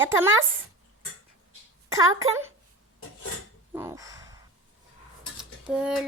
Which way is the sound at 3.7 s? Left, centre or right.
Centre.